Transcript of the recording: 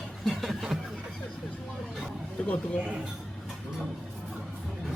뜨거워, 뜨거워.